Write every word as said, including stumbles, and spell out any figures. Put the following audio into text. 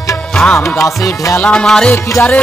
আম গাছে ঢেলা মারে কিডারে।